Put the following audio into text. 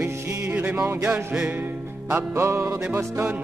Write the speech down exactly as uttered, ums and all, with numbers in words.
J'irai m'engager à bord des Boston.